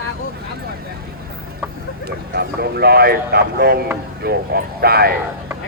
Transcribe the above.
เคลื่อนตามลมลอย ตามลมโยกออกซ้าย